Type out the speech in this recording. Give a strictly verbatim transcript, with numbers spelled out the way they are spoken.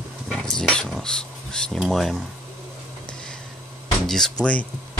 Здесь у нас снимаем дисплей.